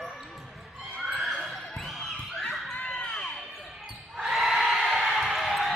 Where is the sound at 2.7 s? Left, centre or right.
Left.